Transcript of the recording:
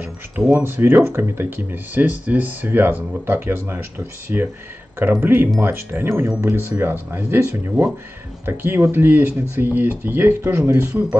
Что он с веревками такими здесь связан. Вот так я знаю, что все корабли и мачты, они у него были связаны. А здесь у него такие вот лестницы есть. И я их тоже нарисую.